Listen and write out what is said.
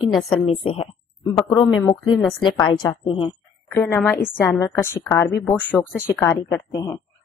की नस्ल में से है। बकरों में मुख्तलिफ नस्लें पाई जाती हैं। बकरे नुमा इस जानवर का शिकार भी बहुत शौक से शिकारी करते हैं।